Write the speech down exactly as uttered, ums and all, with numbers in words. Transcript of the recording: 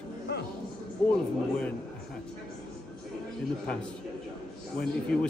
Huh. All of them were wearing a hat in the past. When if you were